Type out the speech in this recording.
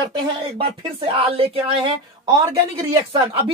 करते हैं, एक बार फिर से लेके आए हैं ऑर्गेनिक रिएक्शन। अभी।